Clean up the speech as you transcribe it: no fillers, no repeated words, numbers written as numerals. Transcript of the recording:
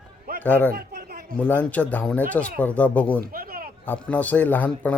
कारण मुलांच्या धावण्याच्या स्पर्धा बघून आपणासही लहानपणात.